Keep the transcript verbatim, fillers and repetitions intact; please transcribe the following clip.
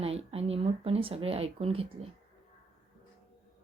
नाही आणि निमूटपणे सगळे ऐकून घेतले.